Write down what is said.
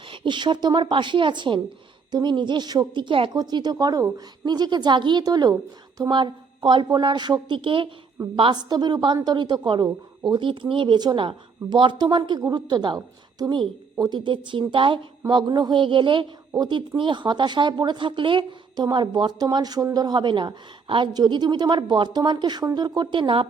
ঈশ্বর তোমার পাশে আছেন। তুমি নিজের শক্তিকে একত্রিত করো, নিজেকে জাগিয়ে তোলো, তোমার কল্পনার শক্তিকে বাস্তবে রূপান্তরিত করো। অতীত নিয়ে বেচো না, বর্তমানকে গুরুত্ব দাও। তুমি অতীতের চিন্তায় মগ্ন হয়ে গেলে, অতীত নিয়ে হতাশায় পড়ে থাকলে তোমার বর্তমান সুন্দর হবে না। আর যদি তুমি তোমার বর্তমানকে সুন্দর করতে না